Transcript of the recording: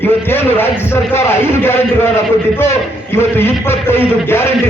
ಇವತ್ತೇನು ರಾಜ್ಯ ಸರ್ಕಾರ 5 ಗ್ಯಾರಂಟಿಗಳನ್ನ ಕೊಟ್ಟಿತ್ತು, ಇವತ್ತು 25 ಗ್ಯಾರಂಟಿ.